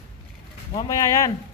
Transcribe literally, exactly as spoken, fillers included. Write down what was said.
Mamaya yan.